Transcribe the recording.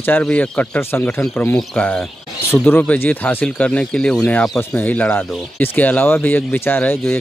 विचार भी एक कट्टर संगठन प्रमुख का है, शूद्रों पर जीत हासिल करने के लिए उन्हें आपस में ही लड़ा दो। इसके अलावा भी एक विचार है जो।